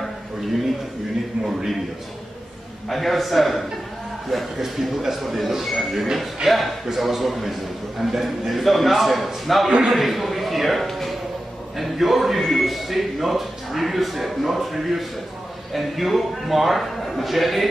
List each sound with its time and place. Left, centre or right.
2.9 s a man's voice: centre